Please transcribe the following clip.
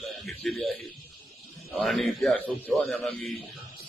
घेतलेली आहे आणि ते अशोक चव्हाण यांना मी.